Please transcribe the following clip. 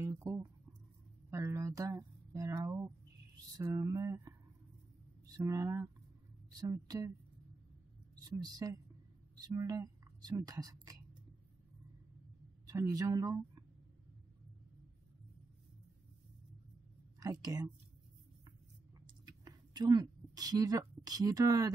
17, 18, 19, 20, 21, 22, 23, 24, 25개. 전 이 정도 할게요. 좀 길어야.